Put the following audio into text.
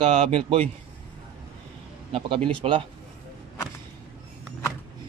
Ka Milk Boy. Napakabilis pala.